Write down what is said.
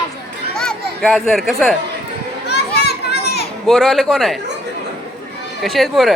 गाजर. कसं? बोरवाले कोण आहे? कसे आहेत बोर?